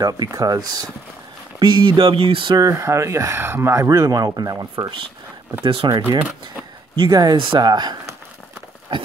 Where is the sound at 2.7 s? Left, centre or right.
Right.